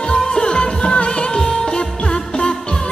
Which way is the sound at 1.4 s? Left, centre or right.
Left.